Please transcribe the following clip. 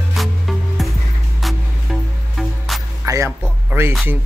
Ayan po, racing.